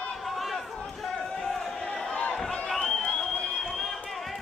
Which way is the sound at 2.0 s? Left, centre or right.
Centre.